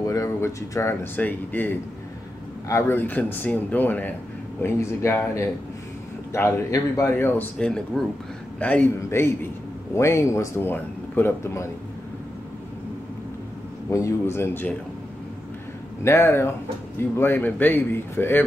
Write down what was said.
Whatever what you're trying to say he did, I really couldn't see him doing that when he's a guy that out of everybody else in the group, not even Baby, Wayne was the one to put up the money when you was in jail. Now you blaming Baby for everything.